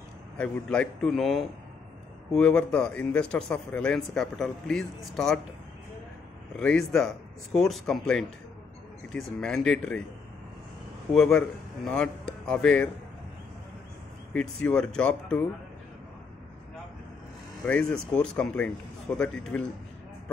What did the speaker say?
I would like to know whoever the investors of Reliance Capital, please start raise the scores complaint. It is mandatory. Whoever not aware, it's your job to raise a scores complaint so that it will.